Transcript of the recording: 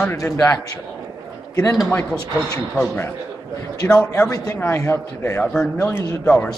Turn it into action. Get into Michael's coaching program. Do you know everything I have today? I've earned millions of dollars.